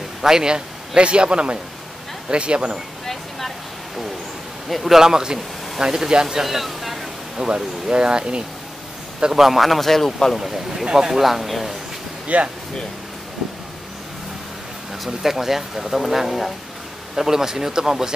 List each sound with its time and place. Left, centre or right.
0.2 s a man's voice: centre
0.5 s speech: right
3.1 s a sound: centre
4.6 s speech: centre
4.9 s speech: centre
6.4 s a sound: centre
7.3 s speech: right
9.3 s speech: centre
10.3 s speech: centre
12.3 s speech: right
15.0 s speech: centre
17.1 s speech: centre